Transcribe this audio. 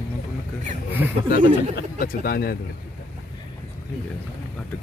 Mangkunegara. Kejutannya itu. Iya.